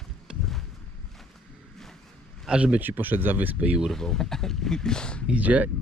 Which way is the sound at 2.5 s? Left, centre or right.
Right.